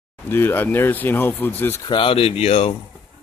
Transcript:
Dude, I've never seen Whole Foods this crowded, yo.